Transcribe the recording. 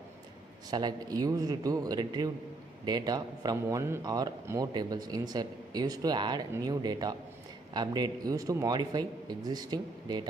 Select, used to retrieve data from one or more tables. Insert, used to add new data. Update, used to modify existing data.